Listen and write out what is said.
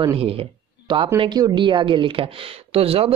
ही है, तो आपने क्यों डी आगे लिखा है? तो जब